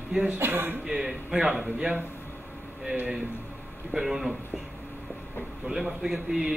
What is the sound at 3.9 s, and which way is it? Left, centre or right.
Speech, centre.